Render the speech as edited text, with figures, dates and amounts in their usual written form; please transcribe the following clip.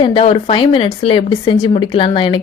ஒரு 5 மினிட்ஸ்ல எப்படி செஞ்சு முடிக்கலாம்னு தான் எனக்கு.